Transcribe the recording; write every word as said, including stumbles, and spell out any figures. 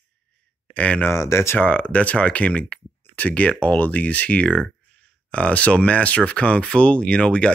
And, uh, that's how that's how I came to, to get all of these here. Uh, so Master of Kung Fu, you know, we got